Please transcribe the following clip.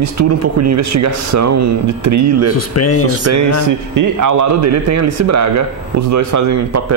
Mistura um pouco de investigação, de thriller, suspense, né? E ao lado dele tem Alice Braga. Os dois fazem papel.